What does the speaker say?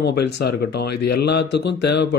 மொபைல்ஸாக இருக்கட்டும், இது எல்லாத்துக்கும் தேவைப்படுற.